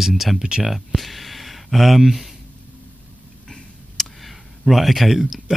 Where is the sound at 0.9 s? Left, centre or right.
Centre.